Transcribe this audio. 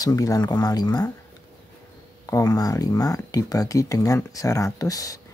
9,5, 5 dibagi dengan 100.